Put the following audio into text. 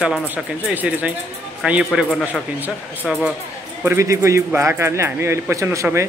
चलाउन सकिन्छ। यसरी चाहिँ काइँयो प्रयोग गर्न सकिन्छ। अब प्रविधिको युग भएको कारणले हामी अहिले पछिल्लो समय।